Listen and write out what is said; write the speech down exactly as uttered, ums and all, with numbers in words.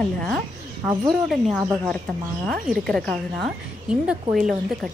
அவரோட ஞாபகார்த்தமாக இருக்கிறக்காக தான் இந்த கோயிலை வந்து கட்டி.